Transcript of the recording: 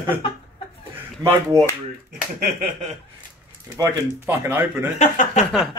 Mugwort root. If I can fucking open it.